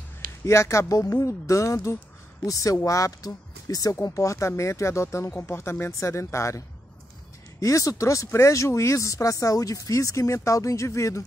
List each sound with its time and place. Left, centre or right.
0.5 s speech: left
7.6 s speech: left